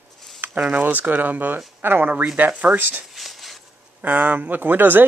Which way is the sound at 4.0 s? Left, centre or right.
Right.